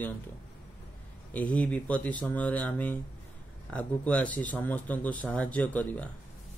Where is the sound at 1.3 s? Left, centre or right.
Centre.